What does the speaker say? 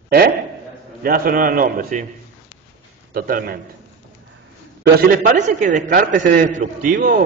¿Eh? Ya sonó el nombre, sí. Totalmente. Pero si les parece que Descartes es destructivo,